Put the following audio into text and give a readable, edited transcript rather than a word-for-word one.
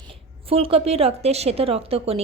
ফুলকপি রক্তের শ্বেত রক্তকণিকা।